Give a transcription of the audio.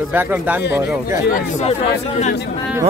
Background दामी भएर हो क्या।